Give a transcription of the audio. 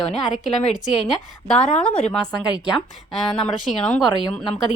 അര കിലോ മേടിച്ച് കഴിഞ്ഞാൽ ധാരാളം ഒരു മാസം കഴിക്കാം. നമ്മുടെ ക്ഷീണവും കുറയും. നമുക്കത്.